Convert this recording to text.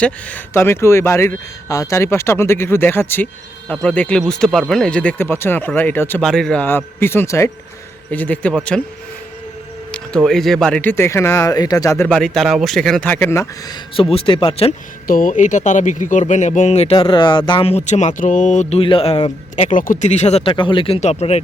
তো আমি একটু এই বাড়ির চারিপাশটা আপনাদেরকে একটু দেখাচ্ছি, আপনারা দেখলে বুঝতে পারবেন। এই যে দেখতে পাচ্ছেন আপনারা, এটা হচ্ছে বাড়ির পিছন সাইড, এই যে দেখতে পাচ্ছেন। তো এই যে বাড়িটি, তো এখানে এটা যাদের বাড়ি তারা অবশ্যই এখানে থাকেন না, সো বুঝতেই পারছেন। তো এটা তারা বিক্রি করবেন এবং এটার দাম হচ্ছে মাত্র 1,30,000 টাকা হলে কিন্তু আপনারা।